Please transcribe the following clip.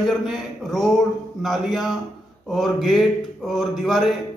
ने रोड, नालियाँ और गेट और दीवारें।